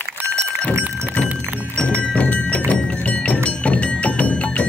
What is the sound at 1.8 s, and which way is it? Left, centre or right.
Music, left.